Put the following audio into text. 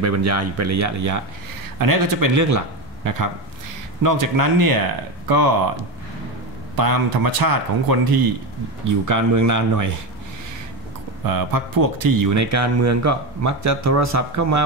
ไปบรรยายอยู่เป็นระยะระยะ อันนี้ก็จะเป็นเรื่องหลักนะครับ นอกจากนั้นเนี่ยก็ตามธรรมชาติของคนที่อยู่การเมืองนานหน่อย พรรคพวกที่อยู่ในการเมืองก็มักจะโทรศัพท์เข้ามา